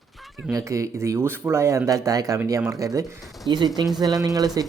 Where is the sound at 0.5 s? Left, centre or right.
Right.